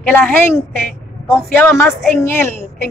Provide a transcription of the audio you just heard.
Que la gente confiaba más en él que en